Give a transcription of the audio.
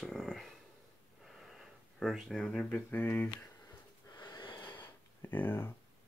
First day on everything. Yeah.